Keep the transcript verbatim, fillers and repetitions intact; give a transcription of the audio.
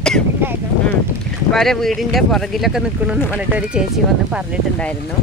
അവരെ വീടിന്റെ പുറകിലൊക്കെ നിൽക്കണമെന്ന് പറഞ്ഞിട്ട് ഒരു ചേച്ചി വന്ന് പറഞ്ഞിട്ടുണ്ടായിരുന്നു.